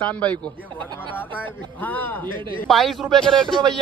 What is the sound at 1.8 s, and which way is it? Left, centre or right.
Speech, centre.